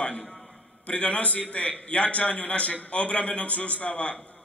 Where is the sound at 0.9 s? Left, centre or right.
Left.